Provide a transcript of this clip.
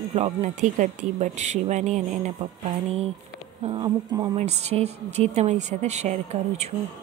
Vlog નથી કરતી, but Shivani અને એના પપ્પાની અમુક મોમેન્ટ્સ છે જે તમારી સાથે શેર કરું છું.